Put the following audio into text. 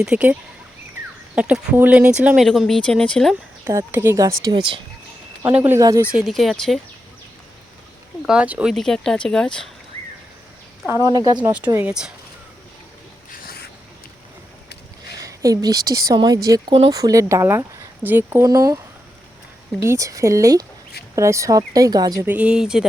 থেকে একটা ফুল এনেছিলাম, এরকম বীজ এনেছিলাম, তার থেকে গাছটি হয়েছে। অনেকগুলি গাছ হয়েছে, এদিকে আছে গাছ, ওইদিকে একটা আছে গাছ, আরও অনেক গাছ নষ্ট হয়ে গেছে। এই বৃষ্টির সময় যে কোনো ফুলের ডালা, যে কোনো বীজ ফেললেই প্রায় সবটাই গাছ হবে। এই যে।